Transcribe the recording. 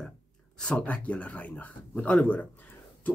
sal ek julle reinig. Met ander woorde, toe